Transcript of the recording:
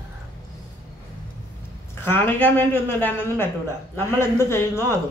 കാണിക്കാൻ വേണ്ടി ഒന്നും ഇടാനൊന്നും പറ്റൂല. നമ്മൾ എന്ത് ചെയ്യുന്നോ അത്.